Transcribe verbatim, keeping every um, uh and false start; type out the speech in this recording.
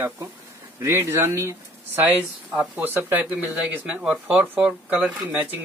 आपको रेट जाननी है, साइज आपको सब टाइप की मिल जाएगी इसमें, और four four colour की मैचिंग।